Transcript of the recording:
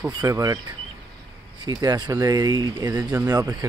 খুব ফেভারেট। শীতে আসলে এদের জন্য অপেক্ষা।